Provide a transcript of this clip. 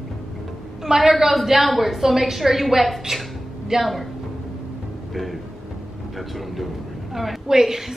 My hair grows downward, so make sure you wax downward. Babe, that's what I'm doing right now. All right. Wait, it's